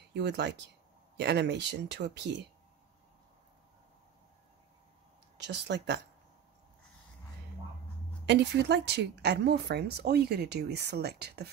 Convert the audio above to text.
you would like your animation to appear. Just like that. And if you'd like to add more frames, all you got to do is select the